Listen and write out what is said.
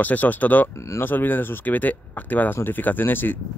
Pues eso es todo. No se olviden de suscribirte, activar las notificaciones y